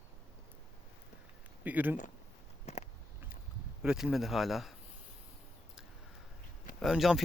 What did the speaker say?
Bir ürün üretilmedi hala. Ön cam.